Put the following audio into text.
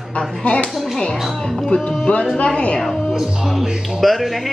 I have some ham. I put the butter in the ham. Butter the ham.